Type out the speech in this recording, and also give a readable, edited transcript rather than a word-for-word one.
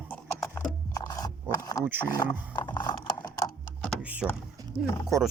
Откручуємо. І все. І корочка.